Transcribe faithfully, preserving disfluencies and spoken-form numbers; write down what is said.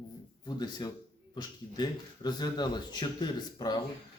Видався важкий день, розглядалось чотири справи.